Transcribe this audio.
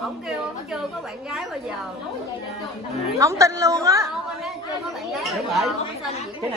Ông kêu ông chưa có bạn gái bao giờ. Không tin luôn á. Chưa có bạn gái. Đúng rồi.